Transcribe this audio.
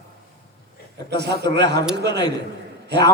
একটা ছাত্ররা হাফিজ বানাইলেন, হ্যাঁ।